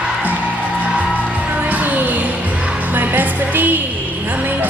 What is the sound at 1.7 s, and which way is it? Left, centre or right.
Music, right.